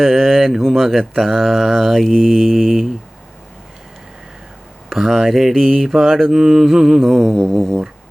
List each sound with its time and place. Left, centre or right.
0.0 s mantra: centre
4.9 s mantra: centre